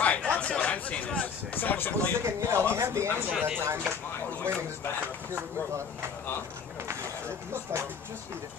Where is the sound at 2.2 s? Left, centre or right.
Right.